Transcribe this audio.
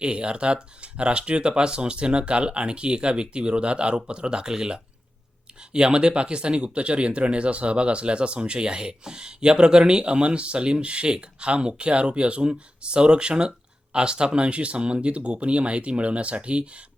अर्थात राष्ट्रीय तपास संस्थेनं काल आणखी एका व्यक्तीविरोधात आरोपपत्र दाखल केलं. यामध्ये पाकिस्तानी गुप्तचर यंत्रणेचा सहभाग असल्याचा संशय आहे. या प्रकरणी अमन सलीम शेख हा मुख्य आरोपी असून संरक्षण आस्थापनांशी संबंधित गोपनीय माहिती मिळवण्यासाठी.